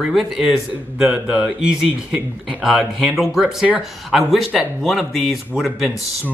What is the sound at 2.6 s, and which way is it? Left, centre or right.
Speech, centre.